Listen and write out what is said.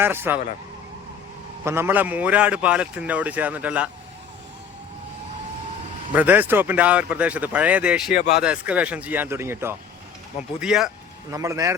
Traveller. അപ്പം നമ്മളെ മൂരാട് പാലത്തിനോട് ചേർന്നിട്ടുള്ള ബ്രദേഴ്സ് സ്റ്റോപ്പിന്റെ ആ ഒരു പ്രദേശത്ത് പഴയ ദേശീയപാത എക്സ്കവേഷൻ ചെയ്യാൻ തുടങ്ങിട്ടോ. അപ്പം പുതിയ നമ്മൾ നേരത്തെ